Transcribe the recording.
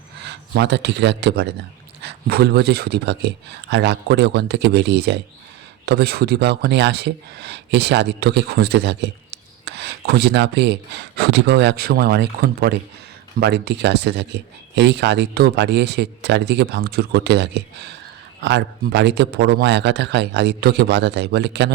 মাথা ঠিক রাখতে পারে না, ভুল বোঝে সুদীপাকে আর রাগ করে ওখান থেকে বেরিয়ে যায়। তবে সুদীপা ওখানে আসে, এসে আদিত্যকে খুঁজতে থাকে। খুঁজে না পেয়ে সুদীপাও একসময় অনেকক্ষণ পরে বাড়ির দিকে আসতে থাকে। এদিকে আদিত্যও বাড়ি এসে চারিদিকে ভাঙচুর করতে থাকে। আর বাড়িতে পরমা একা থাকায় আদিত্যকে বাধা দেয়, বলে কেন?